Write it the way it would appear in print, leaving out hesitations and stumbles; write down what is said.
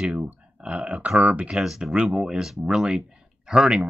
To occur because the ruble is really hurting.